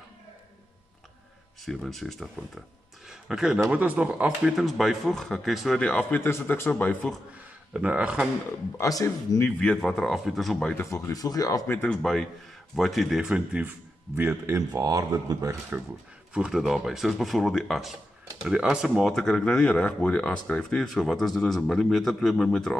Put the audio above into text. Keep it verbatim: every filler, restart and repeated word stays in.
sewe-en-sestig punte. Ok, nou moet ons nog afmetings byvoeg. Ok, so die afmetings wat ek sou byvoeg, en nou ek gaan, as jy nie weet watter afmetings om by te voeg nie, voeg die afmetings by wat jy definitief weet en waar dit moet bygeskryf word. Voeg dit daarby. Soos byvoorbeeld die as. Nou die as se mate kan ek nou nie reg bo die as skryf nie. So wat ons doen is 'n millimeter, twee millimeter.